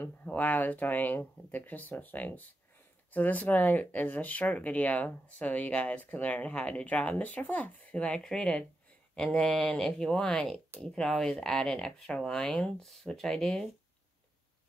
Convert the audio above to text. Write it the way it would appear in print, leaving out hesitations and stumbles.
While I was doing the Christmas things. So this is a short video so you guys can learn how to draw Mr. Fluff, who I created. And then if you want, you could always add in extra lines, which I do.